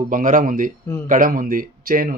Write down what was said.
బంగారం ఉంది, కడం ఉంది, చైన్.